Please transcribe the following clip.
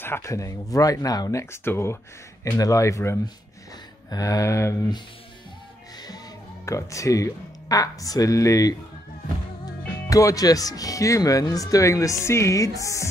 Happening right now next door in the live room. Got two absolute gorgeous humans doing the seeds.